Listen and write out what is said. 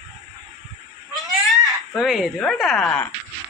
ഇപ്പൊ വരുവാടാ.